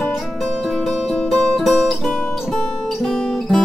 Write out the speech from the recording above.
(no speech)